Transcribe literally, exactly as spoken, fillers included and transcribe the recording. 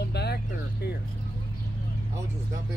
Back or here? I would just dump it.